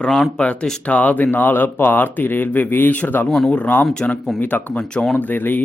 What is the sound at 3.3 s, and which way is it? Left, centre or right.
Speech, centre.